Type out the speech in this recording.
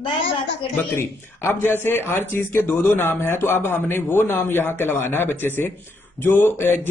बकरी। अब जैसे हर चीज के दो दो नाम हैं, तो अब हमने वो नाम यहाँ कहलवाना है बच्चे से जो।